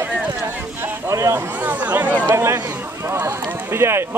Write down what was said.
Figyelj!